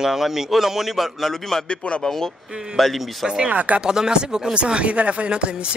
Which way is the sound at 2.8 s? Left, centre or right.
Centre.